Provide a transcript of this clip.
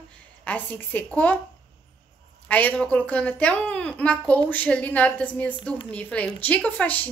Assim que secou. Aí eu tava colocando até uma colcha ali na hora das minhas dormir. Falei, o dia que eu faxinar,